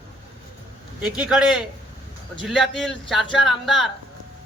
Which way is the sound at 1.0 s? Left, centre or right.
Centre.